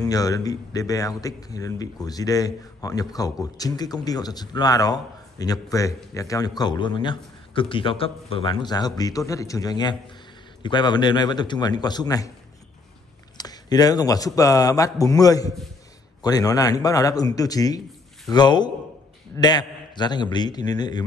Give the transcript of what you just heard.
Nhờ đơn vị DB Acoustic hay đơn vị của JD họ nhập khẩu của chính cái công ty họ sản xuất loa đó để nhập về, để keo nhập khẩu luôn nhá, cực kỳ cao cấp và bán mức giá hợp lý tốt nhất thị trường cho anh em. Thì quay vào vấn đề này vẫn tập trung vào những quả súp này. Thì đây là dòng quả súp bát 40, có thể nói là những bác nào đáp ứng tiêu chí gấu đẹp, giá thành hợp lý thì nên.